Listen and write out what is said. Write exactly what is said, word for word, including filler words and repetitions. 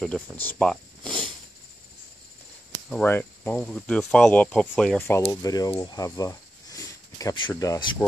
To a different spot. All right, well, we'll do a follow-up. Hopefully our follow-up video will have uh, captured uh, squirrel.